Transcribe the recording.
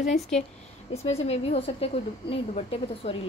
हैं इसके। इसमें से मे भी हो सकता है कोई नहीं, दुपट्टे पे तो सॉरी।